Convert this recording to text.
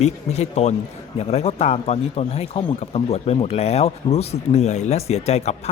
บิ๊กไม่ใช่ตน อย่างไรก็ตามตอนนี้ตนให้ข้อมูลกับตำรวจไปหมดแล้ว รู้สึกเหนื่อยและเสียใจกับภาพ